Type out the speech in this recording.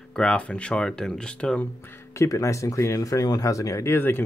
graph and chart, and just keep it nice and clean. And if anyone has any ideas, they can